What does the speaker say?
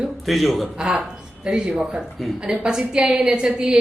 ત્રીજી વખત. હા, ત્રીજી વખત. અને પછી ત્યાં એને છે તે.